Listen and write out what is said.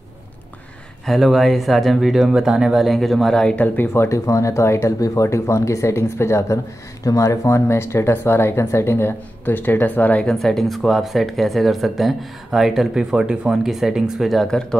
Hello guys, आज हम video में बताने वाले हैं कि जो हमारा itel P40 phone है, तो itel P40 phone की सेटिंग्स पे जाकर जो हमारे फ़ोन में status bar icon setting है, तो status bar icon settings को आप सेट कैसे कर सकते हैं itel P40 phone की सेटिंग्स पे जाकर। तो।